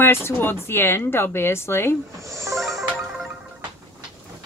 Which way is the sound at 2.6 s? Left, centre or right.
Centre.